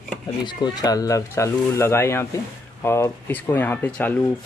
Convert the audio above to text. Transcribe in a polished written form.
अभी इसको चालू लगाए यहाँ पे और इसको यहाँ पे चालू।